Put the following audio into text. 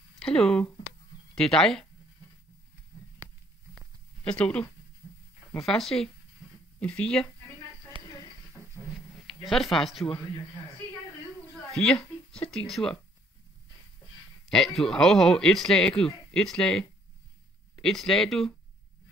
Hallo. Det er dig. Hvad slog du? Må far se? En 4. Så er det fars tur. 4. Så er det din tur. Ja, du, hov, hov, et slag, du. Et slag. Et slag, du.